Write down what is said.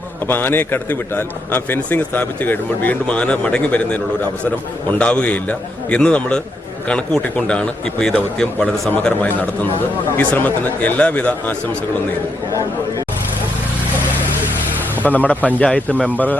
അപ്പോൾ ആനയെ കടത്തിവിട്ടാൽ ആ ഫെൻസിങ് സ്ഥാപിച്ചു കഴിയുമ്പോൾ വീണ്ടും ആന മടങ്ങി വരുന്നതിനുള്ള ഒരു അവസരം ഉണ്ടാവുകയില്ല എന്ന് നമ്മൾ കണക്കുകൂട്ടിക്കൊണ്ടാണ് ഇപ്പോൾ ഈ ദൗത്യം വളരെ സമഗ്രമായി നടത്തുന്നത്. ഈ ശ്രമത്തിന് എല്ലാവിധ ആശംസകളും നേരുന്നു. അപ്പം നമ്മുടെ പഞ്ചായത്ത് മെമ്പർ,